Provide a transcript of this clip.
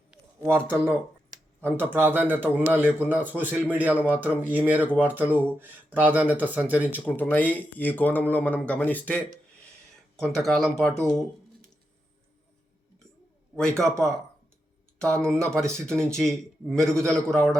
వార్తల్లో అంత ప్రాధాన్యత ఉన్నా లేకున్నా సోషల్ మీడియాలో మాత్రం ఈ మేరకు వార్తలు ప్రాధాన్యత సంచరించుకుంటున్నాయి. ఈ కోణంలో మనం గమనిస్తే కొంతకాలం పాటు వైకాపా తానున్న పరిస్థితి నుంచి మెరుగుదలకు రావడానికి.